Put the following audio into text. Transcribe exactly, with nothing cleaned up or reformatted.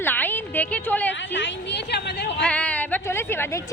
Line দেখে চলে এসেছি। লাইন দিয়েছে আমাদের। হ্যাঁ, এবার চলেছি, এবার দেখছি।